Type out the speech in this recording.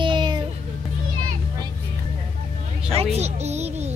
Shall we? Eating.